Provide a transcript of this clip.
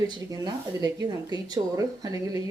വെച്ചിരിക്കുന്ന അതിലേക്ക് നമുക്ക് ഈ ചോറ് അല്ലെങ്കിൽ ഈ